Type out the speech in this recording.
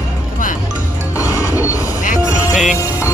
Come on. Maxi. Pink.